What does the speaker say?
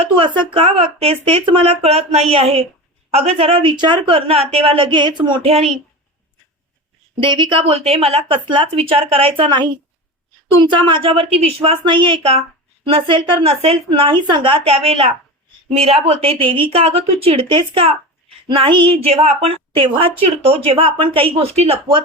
तू असं का वागतेस तेच मला कळत नाही आहे. अगं जरा विचार कर ना. तेव्हा लगेच मोठ्यानी देविका बोलते, मला कसलाच विचार करायचा नाही. तुमचा माझ्यावरती विश्वास नाहीये का? नसेल तर नसेल, नाही सांगा. त्यावेळेला मीरा बोलते, देविका अगं तू चिडतेस का? नाही, जेव्हा आपण तेव्हा चिडतो जेव्हा आपण काही गोष्टी लपवत.